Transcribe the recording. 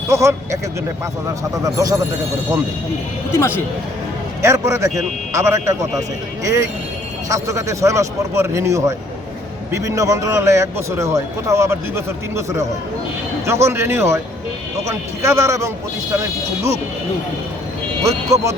তখন এক একজনের 5,000, 7,000, 10,000 টাকা করে কম দেয় প্রতি মাসে। এরপরে দেখেন আবার একটা কথা আছে, এই স্বাস্থ্যখাতে 6 মাস পর পর রিনিউ হয়, বিভিন্ন মন্ত্রণালয়ে 1 বছরে হয়, কোথাও আবার 2 বছর 3 বছরে হয়। যখন রিনিউ হয় তখন ঠিকাদার এবং প্রতিষ্ঠানের কিছু লোক ঐক্যবদ্ধ।